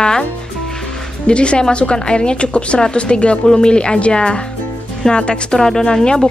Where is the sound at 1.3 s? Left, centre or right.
Left.